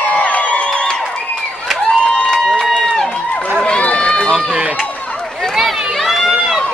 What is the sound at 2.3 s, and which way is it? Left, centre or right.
Run, centre.